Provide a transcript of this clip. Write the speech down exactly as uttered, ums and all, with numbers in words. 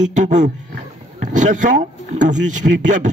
Tout beau. Sachant que je suis bien.